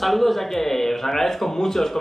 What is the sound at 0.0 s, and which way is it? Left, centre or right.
A man's voice, centre.